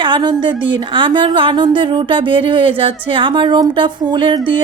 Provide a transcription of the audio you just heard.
আনন্দের দিন, আমার আনন্দের রুটা বের হয়ে যাচ্ছে। আমার রুমটা ফুলের দিয়ে।